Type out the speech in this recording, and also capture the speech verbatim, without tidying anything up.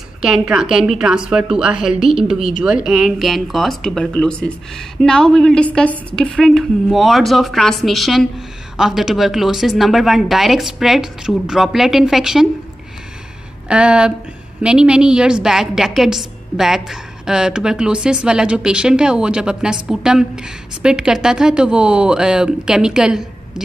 Can, can be transferred to a healthy individual and can cause tuberculosis. Now we will discuss different modes of transmission of the tuberculosis. Number one, direct spread through droplet infection. Uh, many many years back, decades back, tuberculosis वाला जो patient है वो जब अपना sputum spit करता था तो वो केमिकल uh,